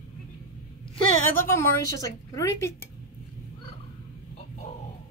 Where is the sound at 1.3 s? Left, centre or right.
Centre.